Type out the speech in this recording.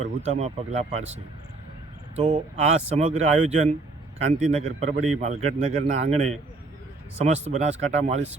પ્રભુતામાં પગલાં પાડશે. તો આ સમગ્ર આયોજન કાંતિનગર પરબડી માલગઢનગરના આંગણે સમસ્ત બનાસકાંઠા માળી.